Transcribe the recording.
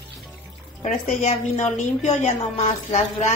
Pero este ya vino limpio, ya nomás las